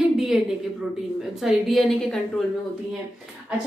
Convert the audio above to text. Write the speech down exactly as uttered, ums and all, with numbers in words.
DNA के protein में, sorry DNA के कंट्रोल में होती हैं। अच्छा।